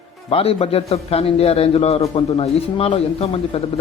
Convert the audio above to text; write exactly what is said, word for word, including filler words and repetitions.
భారీ బడ్జెట్తో pan India రేంజ్లో రూపొందుతున్న ఈ సినిమాలో ఎంతో మంది పెద్ద పెద్ద.